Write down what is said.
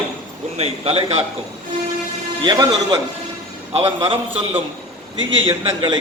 உன்னை தலைகாக்கும். எவன் ஒருவன் அவன் மனம் சொல்லும் தீய எண்ணங்களை